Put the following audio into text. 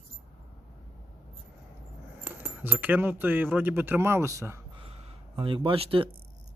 Закинуто і вроді би трималося. Але, як бачите,